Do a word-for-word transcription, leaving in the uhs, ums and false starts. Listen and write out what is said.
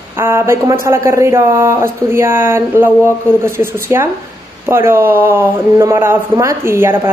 Uh, vaig començar la carrera estudiant la U O C Educació Social, però no m'agradava el format i ara per